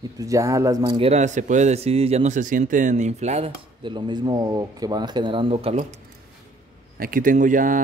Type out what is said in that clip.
Y pues ya las mangueras, se puede decir, ya no se sienten infladas, de lo mismo que van generando calor. Aquí tengo ya